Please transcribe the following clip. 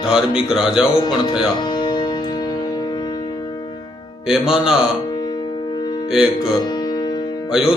ધાર્મિક રાજાઓ પણ થયા. એમાંના એક.